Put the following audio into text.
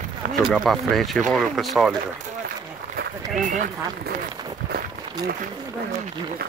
Jogar pra frente e vamos ver o pessoal ali, ó.